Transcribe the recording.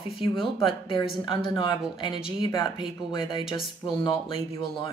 If you will, but there is an undeniable energy about people where they just will not leave you alone.